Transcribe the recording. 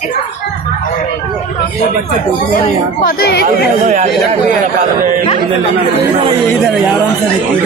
কত? इधर आराम से।